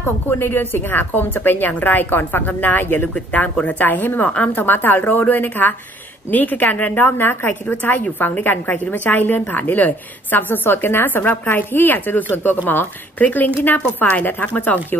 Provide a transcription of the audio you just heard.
ของคุณในเดือนสิงหาคมจะเป็นอย่างไรก่อนฟังคำนายอย่าลืมกดติดตามกดหัวใจให้แม่หมออ้ำธรรมทาโร่ด้วยนะคะ นี่คือการ random นะ ใครคิดว่าใช่อยู่ฟังด้วยกัน ใครคิดว่าไม่ใช่เลื่อนผ่านได้เลย สับสดๆกันนะสำหรับใครที่อยากจะดูส่วนตัวกับหมอ คลิกลิงก์ที่หน้าโปรไฟล์และทักมาจองคิว